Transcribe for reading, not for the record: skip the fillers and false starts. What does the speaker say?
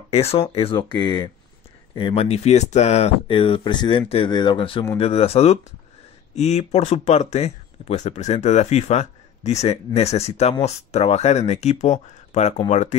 Eso es lo que manifiesta el presidente de la Organización Mundial de la Salud. Y por su parte, pues el presidente de la FIFA dice: necesitamos trabajar en equipo para combatir.